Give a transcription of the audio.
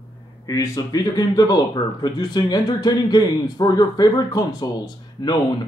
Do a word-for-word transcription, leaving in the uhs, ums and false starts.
He's a video game developer producing entertaining games for your favorite consoles, known